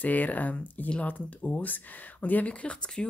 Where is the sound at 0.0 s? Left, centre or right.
Left.